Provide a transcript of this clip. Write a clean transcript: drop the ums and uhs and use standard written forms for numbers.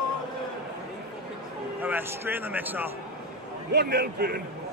Alright, straight in the mixer. 1-0 Burn.